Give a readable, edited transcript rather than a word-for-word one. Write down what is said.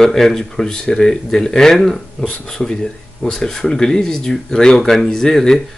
N du produit serré del N, och så vidare. Och selvfølgelig, hvis du reorganiserer.